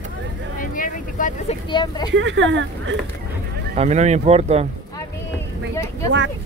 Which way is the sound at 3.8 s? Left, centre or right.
Right.